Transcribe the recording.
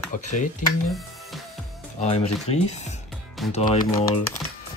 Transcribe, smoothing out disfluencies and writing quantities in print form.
Paket drin. Einmal der Griff und einmal.